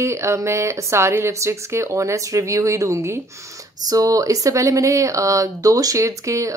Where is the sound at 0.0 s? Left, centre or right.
Right.